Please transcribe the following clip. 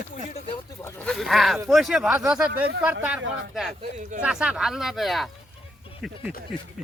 হ্যাঁ, পয়সা ভাস ভাসে বের কর, তারপর দেখ চাষা ভাল না বেয়া।